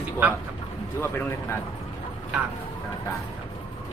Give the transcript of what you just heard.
10 up ครับ ถือว่าเป็นโรงเรียนขนาด กลางครับ ขนาดกลางครับ